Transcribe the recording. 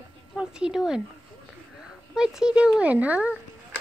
What's he doing? What's he doing, huh?